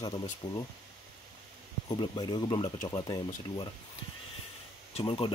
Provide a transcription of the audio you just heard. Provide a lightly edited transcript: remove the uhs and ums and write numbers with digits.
1 sampai 10. Gue belum, by the way, gue belum dapet coklatnya ya, masih di luar. Cuman kalau